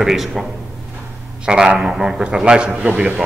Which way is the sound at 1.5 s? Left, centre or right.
Centre.